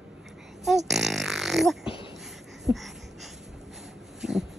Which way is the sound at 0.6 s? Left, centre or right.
Centre.